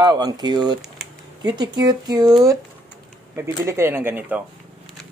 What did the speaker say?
Wow, ang cute. Cutie, cute, cute. May bibili kayo ng ganito.